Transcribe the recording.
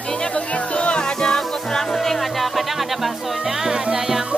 Ininya begitu, ada selang-seling, ada kadang ada baksonya, ada yang